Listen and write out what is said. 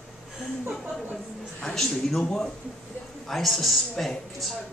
Actually, you know what? I suspect.